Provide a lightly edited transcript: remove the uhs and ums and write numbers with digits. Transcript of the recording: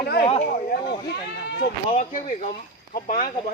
สมเพราะว่าแค่วิ่งเขาบ้าเขา